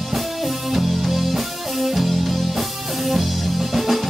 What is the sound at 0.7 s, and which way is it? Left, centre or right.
Music, centre.